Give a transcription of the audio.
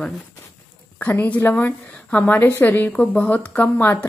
खनिज लवण हमारे शरीर को बहुत कम मात्रा।